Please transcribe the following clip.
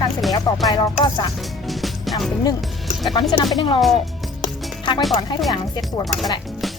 กันเสร็จแล้วต่อไปเราก็จะ นำไปนึ่ง แต่ก่อนที่จะนำไปนึ่งเรา พักไว้ก่อนให้ทุกอย่างมันเซ็ตตัวก่อนก็ได้